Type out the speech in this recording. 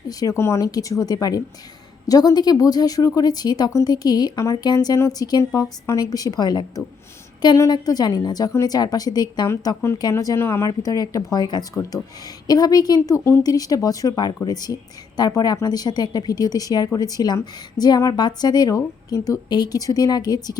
সেরকম অনেক কিছু হতে পারে। যখন থেকে বোঝা শুরু করেছি তখন থেকেই আমার কেন যেন চিকেন পক্স অনেক বেশি ভয় লাগতো। কেন লাগতো জানি না, যখনই চারপাশে দেখতাম তখন কেন যেন আমার ভিতরে একটা ভয় কাজ করতো। এভাবেই কিন্তু 29টা বছর পার করেছি। তারপরে আপনাদের সাথে একটা ভিডিওতে শেয়ার করেছিলাম যে আমার বাচ্চাদেরও কিন্তু এই কিছুদিন আগে চিকেন